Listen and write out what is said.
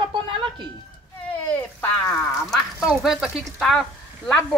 A panela aqui. Epa, mas tá o vento aqui que tá lá.